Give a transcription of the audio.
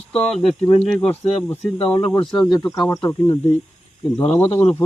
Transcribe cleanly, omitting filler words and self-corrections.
তো ডকুমেন্টারি করছে, চিন্তা ভাবনা করছিলাম যে একটু খাবারটাও কিনে দিই, কিন্তু ধরার মতো কোনো।